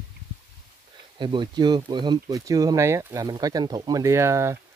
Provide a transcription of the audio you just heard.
Thì buổi trưa hôm nay á, là mình có tranh thủ mình đi.